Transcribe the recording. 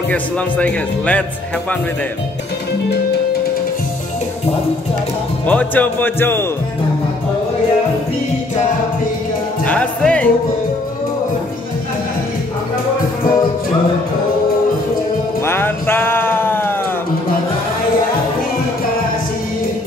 Guys, long stay guys. Let's have fun with them. Poco poco. Asik. Mantap.